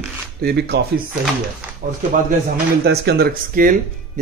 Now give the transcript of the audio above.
तो ये भी काफी सही है। और उसके बाद गाइस हमें मिलता है इसके अंदर एक स्केल।